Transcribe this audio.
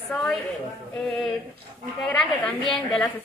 Soy integrante también de la